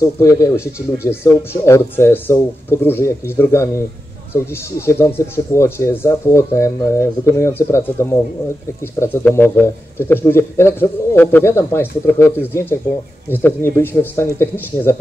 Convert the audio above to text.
Pojawiają się ci ludzie, są przy orce, są w podróży jakieś drogami, są gdzieś siedzący przy płocie, za płotem, wykonujący pracę domową, jakieś prace domowe, czy też ludzie. Ja tak opowiadam Państwu trochę o tych zdjęciach, bo niestety nie byliśmy w stanie technicznie